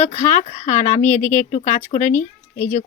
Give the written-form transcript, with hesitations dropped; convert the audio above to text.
খাক, আর আমি এদিকে একটু কাজ করে নিই। এই যে।